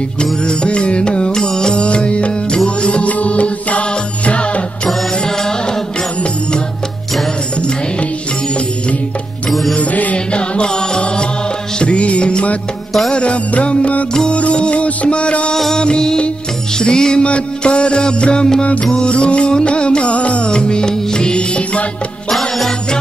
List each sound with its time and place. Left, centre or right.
0.7 s music: left
1.3 s music: left
1.8 s music: left
10.1 s music: left
15.5 s music: centre
17.2 s music: left
20.4 s music: left